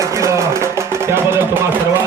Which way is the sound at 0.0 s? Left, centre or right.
Right.